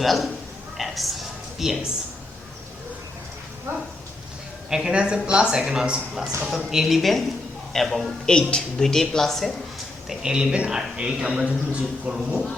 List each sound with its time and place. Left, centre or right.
0.0 s a man's voice: centre
0.8 s a sound: centre
3.7 s dog: right
4.7 s a man's voice: centre
8.3 s speech: centre
10.2 s a man's voice: centre